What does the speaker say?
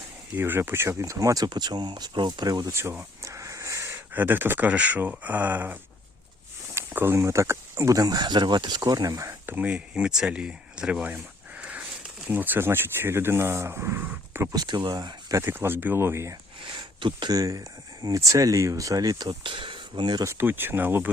І вже почав інформацію по цьому з приводу цього. Дехто скаже, що коли ми так будемо зривати з корнем, то ми і міцелії зриваємо. Ну, це значить, людина пропустила п'ятий клас біології. Тут міцелії взагалі тут вони ростуть на глибину.